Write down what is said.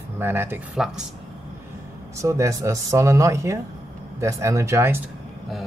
Magnetic flux. So there's a solenoid here that's energized.